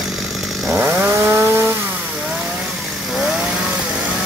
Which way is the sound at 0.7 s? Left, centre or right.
Right.